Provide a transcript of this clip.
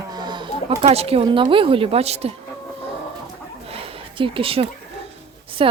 А качки он на вигулі, бачите? Тільки що все.